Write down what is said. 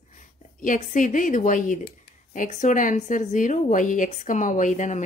X இது, இது Y இது. எக்ஸோட answer 0, y, x comma y தான் நம்ம.